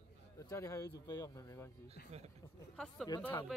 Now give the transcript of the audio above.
家里还有一组备用的，没关系。他什么都有备。